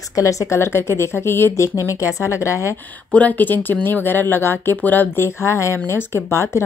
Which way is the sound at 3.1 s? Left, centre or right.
Left.